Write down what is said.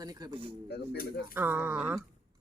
ตอนนี้เคยไปอยู่ อ๋อ